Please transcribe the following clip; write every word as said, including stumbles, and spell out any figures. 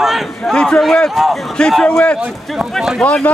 Keep your width. Keep your width. One man.